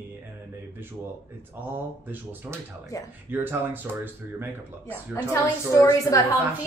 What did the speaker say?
And a visual, it's all visual storytelling. Yeah. You're telling stories through your makeup looks. Yeah. You're I'm telling stories about how I'm